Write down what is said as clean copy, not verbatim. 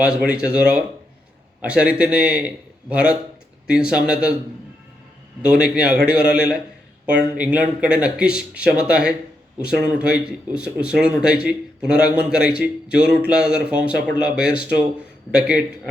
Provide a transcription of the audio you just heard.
5 बळीच्या जोरावर. अशा रीतीने भारत 3 सामन्यातच 2-1ने आघाडीवर आलेला आहे. पण इंग्लंडकडे नक्कीच क्षमता आहे उसळून उठायची, पुनरागमन करायची. जो रूटला जर फॉर्म सापडला, बेअरस्टो, डकेट.